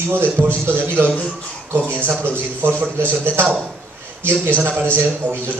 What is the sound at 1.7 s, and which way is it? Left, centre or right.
A man's voice, right.